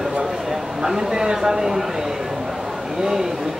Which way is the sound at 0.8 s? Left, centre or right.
Right.